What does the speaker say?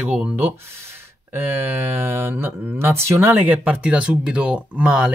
Secondo. Nazionale che è partita subito male.